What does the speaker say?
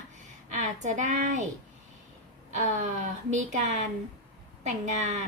อาจจะได้ มีการแต่งงาน